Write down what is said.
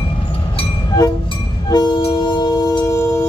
(no speech)